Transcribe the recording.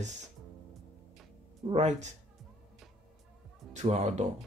Right to our door.